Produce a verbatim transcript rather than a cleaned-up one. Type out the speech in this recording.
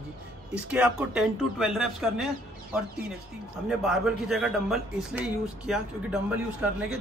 इसके आपको ten to twelve wraps करने हैं और तीन एक्स तीन। हमने बारबल की जगह डंबल इसलिए यूज़ किया क्योंकि डंबल यूज़ करने के।